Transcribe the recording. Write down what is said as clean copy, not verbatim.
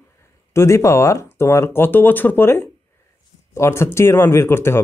To the পাওয়ার তোমার কত বছর পরে, অর্থাৎ টি এর মান বের করতে হবে।